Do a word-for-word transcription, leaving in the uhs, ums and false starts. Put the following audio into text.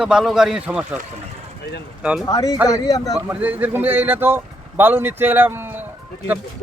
বালু গাড়ি নিয়ে সমস্যা হচ্ছে না। তাহলে মানে যেরকম এইটা তো বালু নিচ্ছে এগুলা।